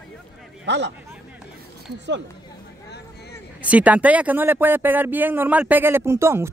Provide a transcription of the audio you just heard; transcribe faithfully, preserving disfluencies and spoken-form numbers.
Bala. Tú solo. Si tantea que no le puede pegar bien, normal, pégale puntón.